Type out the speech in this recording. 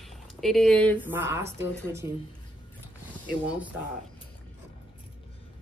It is. My eye's still twitching. It won't stop.